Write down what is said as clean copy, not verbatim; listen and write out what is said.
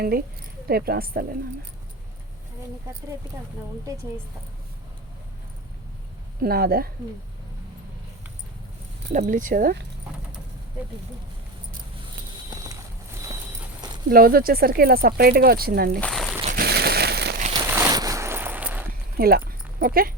అండి, రేపు రాస్తాలే నాన్న. అదే నీ కత్తిరి ఎత్తుకెళ్తున్నా, ఉంటే చేయిస్తా. నాదా? డబ్బులు ఇచ్చేదా? రేపు ఇద్దు. బ్లౌజ్ వచ్చేసరికి ఇలా సపరేట్గా వచ్చిందండి ఇలా. ఓకే.